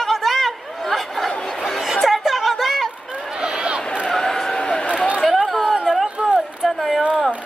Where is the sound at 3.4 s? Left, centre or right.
Right.